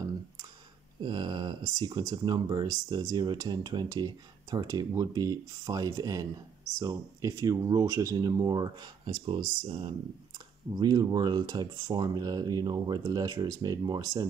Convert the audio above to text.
a sequence of numbers, the 0, 10, 20, 30, would be 5n. So if you wrote it in a more, I suppose, real world type formula, you know, where the letters made more sense.